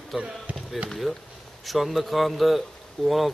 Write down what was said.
Veriliyor. Şu anda Kaan da U16.